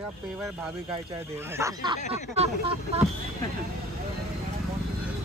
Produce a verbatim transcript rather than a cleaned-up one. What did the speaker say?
Pure भाभी खाए चाहे देवर।